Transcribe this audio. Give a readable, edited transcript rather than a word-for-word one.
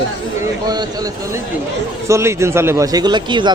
বয়স চলে 40 দিন। 40 দিন চলে বয়স। এগুলো কি?